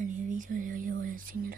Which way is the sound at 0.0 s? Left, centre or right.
Right.